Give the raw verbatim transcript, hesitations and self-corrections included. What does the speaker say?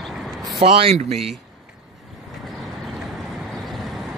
Find me.